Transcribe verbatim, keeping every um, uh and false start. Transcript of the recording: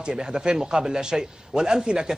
بهدفين مقابل لا شيء، والأمثلة.